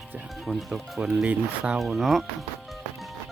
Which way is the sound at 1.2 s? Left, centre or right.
Right.